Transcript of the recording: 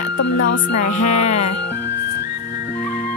ទំនងស្នេហា។